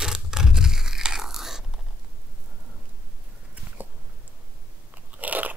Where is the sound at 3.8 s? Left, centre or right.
Right.